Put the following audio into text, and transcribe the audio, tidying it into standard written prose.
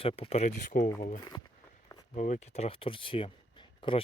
Це попередісковували великі тракторці. Коротше,